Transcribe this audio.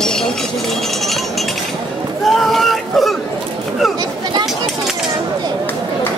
Esperar que se levante.